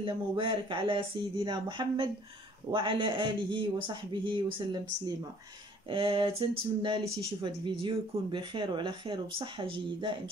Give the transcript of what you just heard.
وبارك على سيدنا محمد وعلى آله وصحبه وسلم تسليما. تنتمنى اللي تيشوف هذا الفيديو يكون بخير وعلى خير وبصحة جيدة. إن.